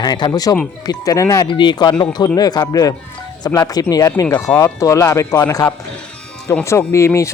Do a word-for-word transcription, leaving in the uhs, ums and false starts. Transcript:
ให้ท่านผู้ชมพิจารณาดีๆก่อนลงทุนด้วยครับเด้อสำหรับคลิปนี้แอดมินก็ขอตัวลาไปก่อนนะครับ จงโชคดีมี